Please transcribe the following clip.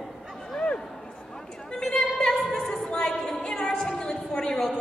I mean, at best, this is like an inarticulate 40-year-old.